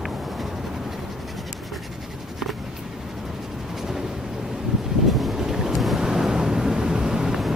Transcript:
(no speech)